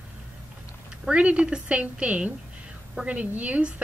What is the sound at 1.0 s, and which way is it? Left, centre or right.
A woman's voice, centre.